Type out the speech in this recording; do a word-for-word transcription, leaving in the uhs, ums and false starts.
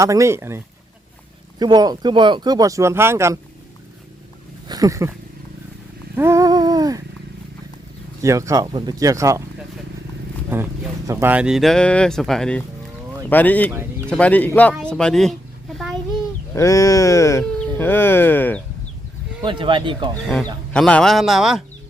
ทางนี้อันนี้ คือบ่คือบ่คือบ่สวนทางกัน เกี่ยวข้าวเพิ่นไปเกี่ยวข้าว สบายดีเด้อสบายดี สบายดีอีกสบายดีอีกรอบสบายดี สบายดี เออเออ เพื่อนสบายดีก่อน หันหน้ามาหันหน้ามา